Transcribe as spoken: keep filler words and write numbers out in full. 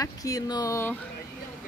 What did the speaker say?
Aqui no...